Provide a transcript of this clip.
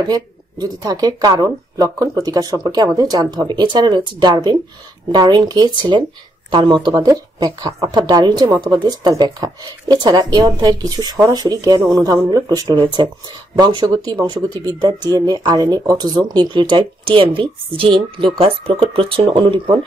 প্রকারভেদ যদি থাকে, কারণ, লক্ষণ, প্রতিকার সম্পর্কে আমাদের জানতে হবে। এছাড়া রয়েছে ডারউইন। ডারউইন কে ছিলেন, তার মতবাদের ব্যাখ্যা, অর্থাৎ ডারউইন যে মতবাদ দিয়েছে তার ব্যাখ্যা। এছাড়া এ অধ্যায়ের কিছু সরাসরি জ্ঞান ও অনুধাবনমূলক প্রশ্ন রয়েছে। বংশগতি, বংশগতিবিদ্যা, DNA, RNA, autosome, nucleotide, TMV, gene, locus, প্রকট প্রচ্ছন্ন অনুলিপন।